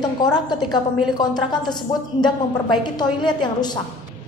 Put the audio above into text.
Tengkorak ketika pemilik kontrakan tersebut hendak memperbaiki toilet yang rusak.